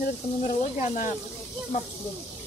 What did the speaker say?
Нумерология, она сама по себе.